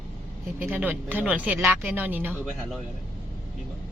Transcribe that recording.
เป็นถนนเส้นหลักเลยเนาะนี่เนาะ เออ ไปหาลอยก็ได้ มีบ่